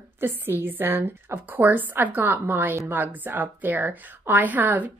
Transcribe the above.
The season. Of course, I've got my mugs up there. I have